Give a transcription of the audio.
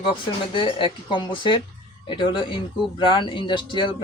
বক্সের মধ্যে একই কম্বো সেট, এটা হলো ইনকু ব্র্যান্ড ইন্ডাস্ট্রিয়াল।